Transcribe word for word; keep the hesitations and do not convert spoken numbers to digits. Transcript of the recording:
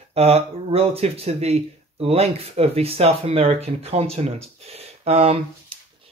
uh, relative to the length of the South American continent. Um,